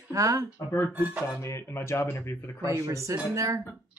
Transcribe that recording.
Huh? A bird pooped on me in my job interview for the While you were Crusher. sitting there?